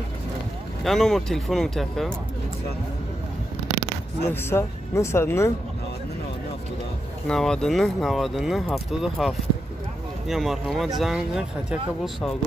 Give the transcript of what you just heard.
Я номер телефоном така? 909 99 99 77. Я марҳамат, занг бизан, хатяка бо савдо.